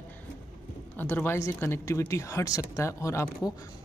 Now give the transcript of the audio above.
Otherwise ये connectivity हट सकता है और आपको।